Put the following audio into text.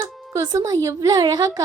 குசுமா எவ்வளவு அழகா.